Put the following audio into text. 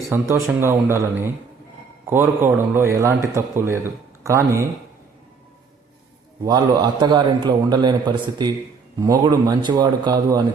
సంతోషంగా ఉండాలని కోరుకోవడంలో ఎలాంటి తప్పు లేదు. కానీ వాళ్ళు అత్తగారింట్లో ఉండలేని పరిస్థితి, మొగుడు మంచివాడు కాదు అని.